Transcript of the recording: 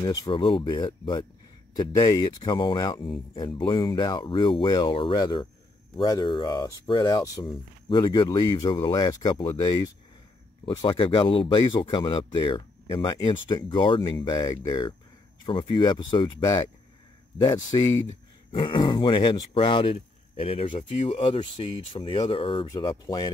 This for a little bit, but today it's come on out and bloomed out real well, or rather spread out some really good leaves over the last couple of days. Looks like I've got a little basil coming up there in my instant gardening bag there. It's from a few episodes back. That seed went ahead and sprouted, and then there's a few other seeds from the other herbs that I planted.